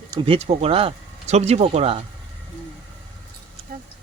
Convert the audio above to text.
Veg pakora, সবজি পকোড়া।